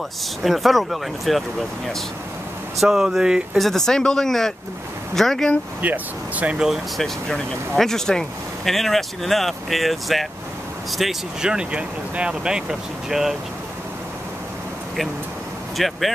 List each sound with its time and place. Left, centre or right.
0.4 s speech: centre
2.8 s speech: centre
3.5 s speech: centre
5.8 s speech: right
7.0 s speech: centre
15.8 s speech: centre